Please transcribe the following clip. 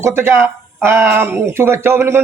পক্ষ থেকে শুভেচ্ছা অভিনন্দন।